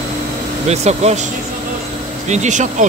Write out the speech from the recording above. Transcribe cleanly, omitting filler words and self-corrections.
Wysokość 58.